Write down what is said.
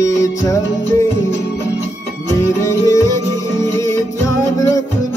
चलते मेरे ये गीत याद रखना।